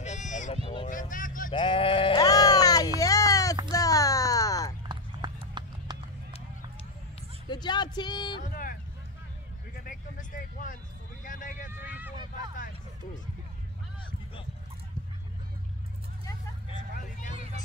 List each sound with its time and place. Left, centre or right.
0.0 s a sound: left
0.8 s vehicle: left
1.5 s sheep: left
3.0 s a sound: centre
4.8 s clip-clop: centre
7.4 s a sound: centre
8.4 s vehicle: left
9.8 s vehicle: left
12.2 s vehicle: centre
12.5 s music: left
16.9 s vehicle: left